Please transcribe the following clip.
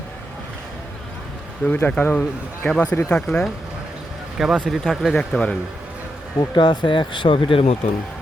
জমিটা কারো ক্যাপাসিটি থাকলে দেখতে পারেন। মুখটা আছে 100 ফিটের মতন।